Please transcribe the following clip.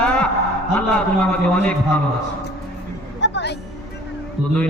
আল্লাহ তুমি আমাকে অনেক ভালোবাসো। তো দুই।